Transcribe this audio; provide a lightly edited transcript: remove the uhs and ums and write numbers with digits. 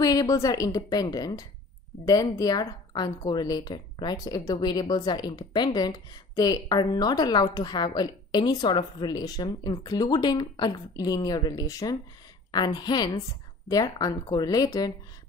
Variables are independent, then they are uncorrelated, right? So if the variables are independent, they are not allowed to have any sort of relation, including a linear relation, and hence they are uncorrelated.